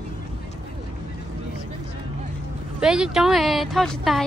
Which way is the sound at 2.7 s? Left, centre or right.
Centre.